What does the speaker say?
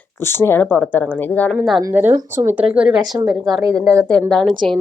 കൃഷ്ണയാണ് പുറത്തിറങ്ങുന്നത്. ഇത് കാണുമ്പോൾ നന്ദനും സുമിത്രയ്ക്കും ഒരു വിഷമം വരും. കാരണം ഇതിന്റെ അകത്ത് എന്താണ് ചെയ്യുന്നത്?